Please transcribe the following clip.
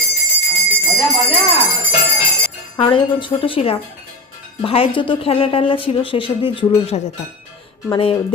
আমরা যখন ছোট ছিলাম, ভাইয়ের যত খেলনা টেলনা ছিল সেসব দিয়ে ঝুলন সাজাতাম, মানে।